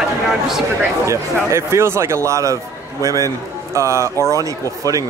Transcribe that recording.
You know, I'm just super grateful. Yeah. So. It feels like a lot of women are on equal footing.